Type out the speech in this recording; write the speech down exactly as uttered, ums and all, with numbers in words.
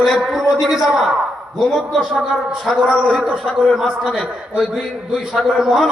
পূর্ব দিকে যাওয়া, ভূমধ্য সাগর সাগর আর লোহিত সাগরের মাঝখানে ওই দুই দুই সাগরের মহান।